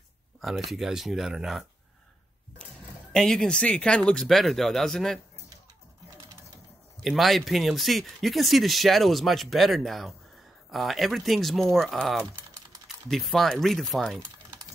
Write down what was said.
I don't know if you guys knew that or not. And you can see it kind of looks better though, doesn't it? In my opinion, see, you can see the shadow is much better now. Everything's more defined, redefined.